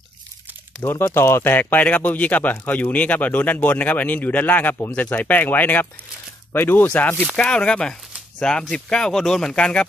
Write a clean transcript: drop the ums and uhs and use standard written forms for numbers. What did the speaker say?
โดนก็ต่อแตกไปนะครับเมื่อกี้ครับเขาอยู่นี้ครับโดนด้านบนนะครับอันนี้อยู่ด้านล่างครับผมใส่แป้งไว้นะครับ ไปดู39นะครับ39ก็โดนเหมือนกันครับ